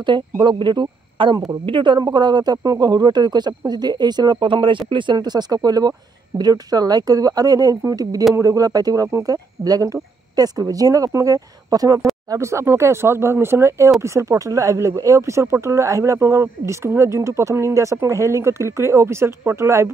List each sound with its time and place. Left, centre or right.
0.0 s speech: right
2.0 s speech: right
12.3 s speech: right